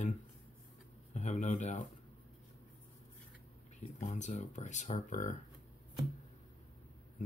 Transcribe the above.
I have no doubt. Pete Alonso, Bryce Harper.